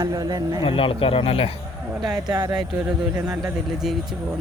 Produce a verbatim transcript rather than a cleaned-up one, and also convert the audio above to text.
നല്ലപോലെ തന്നെ. നല്ല ആൾക്കാരാണല്ലേ? ഓലായിട്ട് ആരായിട്ടും ഒരു ഇതുമില്ല, നല്ലതില്ല ജീവിച്ചു പോകുന്നു.